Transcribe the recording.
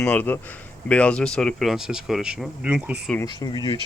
Bunlar da beyaz ve sarı prenses karışımı. Dün kusturmuştum. Videoyu